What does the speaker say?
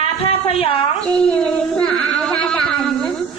ภาพพยอง